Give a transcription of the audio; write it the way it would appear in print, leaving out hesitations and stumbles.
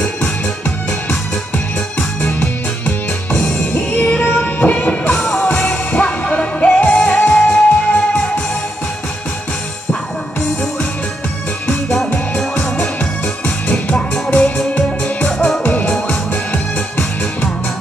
이렇게 너를 사랑해. 바람 불고 비가 오면 그날의 기억 떠올라.